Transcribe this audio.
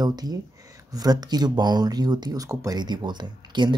होती है? वृत्त की जो बाउंड्री होती है उसको परिधि बोलते हैं। केंद्र।